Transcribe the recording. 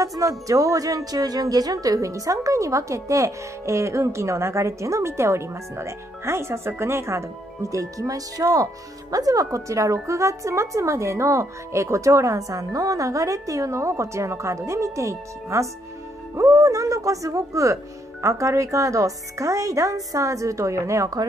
月の上旬、中旬、下旬というふうに3回に分けて、運気の流れっていうのを見ておりますので、はい、早速ね、カード見ていきましょう。まずはこちら6月末までの、胡蝶蘭さんの流れっていうのをこちらのカードで見ていきます。おー、なんだかすごく明るいカード、スカイダンサーズというね、明る